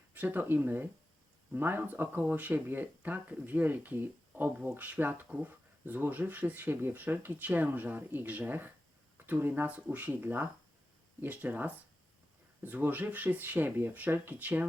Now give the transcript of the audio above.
Przeto i my, mając około siebie tak wielki obłok świadków, złożywszy z siebie wszelki ciężar i grzech, który nas usidla, jeszcze raz, złożywszy z siebie wszelki ciężar.